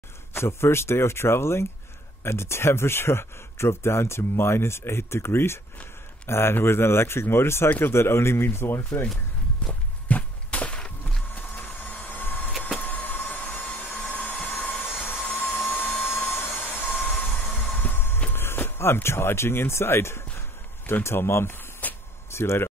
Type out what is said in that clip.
So first day of traveling and the temperature dropped down to -8 degrees. And with an electric motorcycle, that only means one thing. I'm charging inside. Don't tell mom. See you later.